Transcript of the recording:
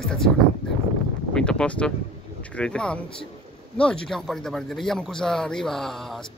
Prestazione del gruppo. Quinto posto? Ci credete? Ma sì, noi giochiamo partita a partita, vediamo cosa arriva.